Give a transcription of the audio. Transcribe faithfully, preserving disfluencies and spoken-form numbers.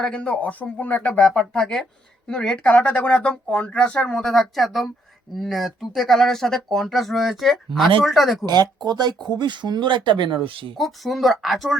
কিন্তু অসম্পূর্ণ একটা ব্যাপার থাকে। কিন্তু রেড কালারটা দেখুন, একদম কন্ট্রাস্টের মধ্যে থাকছে, একদম উম, তুতে কালারের সাথে কন্ট্রাস্ট রয়েছে। মানে আঁচলটা দেখুন। এক কথায় খুবই সুন্দর একটা বেনারসি। খুব সুন্দর আঁচল।